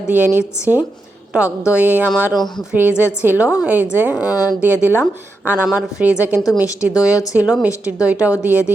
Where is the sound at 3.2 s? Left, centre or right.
Right.